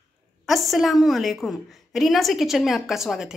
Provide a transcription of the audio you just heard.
अस्सलामुअलैकुम, रीना से किचन में आपका स्वागत है।